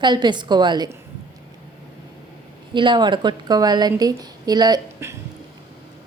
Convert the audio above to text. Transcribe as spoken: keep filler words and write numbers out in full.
కలిపేసుకోవాలి. ఇలా వడకొట్టుకోవాలండి. ఇలా.